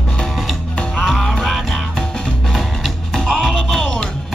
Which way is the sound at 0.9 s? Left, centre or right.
Centre.